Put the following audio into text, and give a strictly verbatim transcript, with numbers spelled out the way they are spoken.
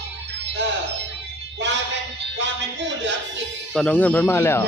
เออ ว่ามันว่ามันงูเหลือมกิน ตอนเอาเงินเพิ่นมาแล้ว